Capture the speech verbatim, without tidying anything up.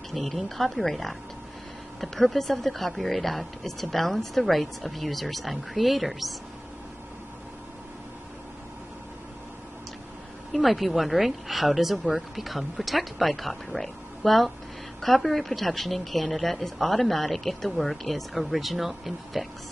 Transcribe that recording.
Canadian Copyright Act. The purpose of the Copyright Act is to balance the rights of users and creators. You might be wondering, how does a work become protected by copyright? Well, copyright protection in Canada is automatic if the work is original and fixed.